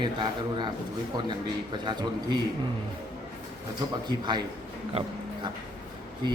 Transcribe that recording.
มตตากรุณาประสบนิกรอย่างดีประชาชนที่ ประสบอัคคีภัย ครับ ครับ